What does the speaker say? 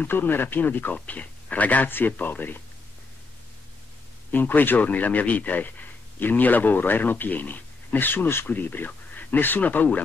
Intorno era pieno di coppie, ragazzi e poveri. In quei giorni la mia vita e il mio lavoro erano pieni, nessuno squilibrio, nessuna paura.